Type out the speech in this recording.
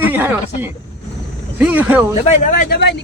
સિંહ આવ્યો, સિંહ, સિંહ આવ્યો. દબાઈ દબાઈ દબાઈ.